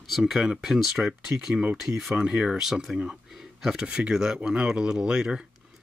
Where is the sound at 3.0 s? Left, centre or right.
Centre.